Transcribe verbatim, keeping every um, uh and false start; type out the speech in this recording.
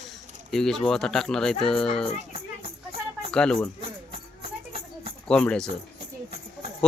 योगेश भाऊ आता टाकणार आहे तर कालवण कोंबड्याचं.